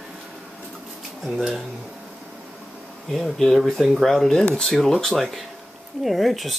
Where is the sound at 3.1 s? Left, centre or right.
Centre.